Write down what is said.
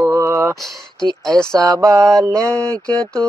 कि ऐसा बाल के तू।